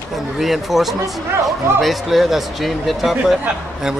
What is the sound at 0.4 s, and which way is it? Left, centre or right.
Speech, centre.